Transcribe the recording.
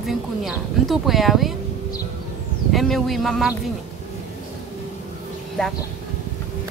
Vin kounya. M tou prè a wi. Enben wi, m ap vini. Dakò.